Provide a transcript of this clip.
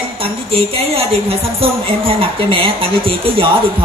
Em tặng cho chị cái điện thoại Samsung, em thay mặt cho mẹ tặng cho chị cái giỏ điện thoại.